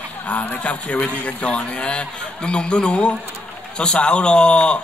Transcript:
นะครับเคลียร์เวทีกันก่อนนะฮะหนุ่มๆหนูๆสาวๆรอ